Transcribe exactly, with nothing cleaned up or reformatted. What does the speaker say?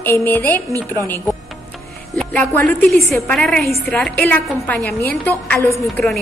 M D Micronegocios, la cual utilicé para registrar el acompañamiento a los micronegocios.